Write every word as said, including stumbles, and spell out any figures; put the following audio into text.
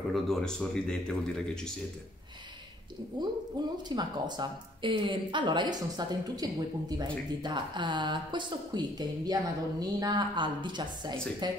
Quell'odore, sorridete, vuol dire che ci siete. Un- un'ultima cosa. Eh, allora, io sono stata in tutti e due i punti vendita. Eh, questo qui che è in via Madonnina al diciassette, Sì.